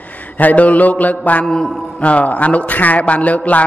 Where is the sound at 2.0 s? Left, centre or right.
Left.